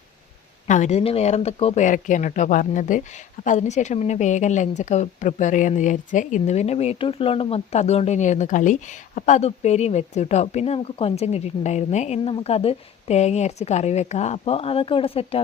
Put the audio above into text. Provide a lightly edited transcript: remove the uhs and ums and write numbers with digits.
അവരിതിന് വേറെ എന്തൊക്കെയോ പേരൊക്കെയാണ് കേട്ടോ പറഞ്ഞത്. അപ്പോൾ അതിനുശേഷം പിന്നെ വേഗം ലഞ്ചൊക്കെ പ്രിപ്പയർ ചെയ്യാമെന്ന് വിചാരിച്ചേ. ഇന്ന് പിന്നെ ബീട്രൂട്ടുള്ളതുകൊണ്ട് മൊത്തം അതുകൊണ്ട് തന്നെയായിരുന്നു കളി. അപ്പോൾ അത് ഉപ്പേരിയും വെച്ചു കേട്ടോ. പിന്നെ നമുക്ക് കൊഞ്ചം കിട്ടിയിട്ടുണ്ടായിരുന്നേ. ഇനി നമുക്കത് തേങ്ങ അരച്ച് കറി വെക്കാം. അപ്പോൾ അതൊക്കെ ഇവിടെ സെറ്റ്.